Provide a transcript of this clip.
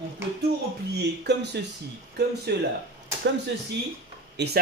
On peut tout replier comme ceci, comme cela, comme ceci, et ça.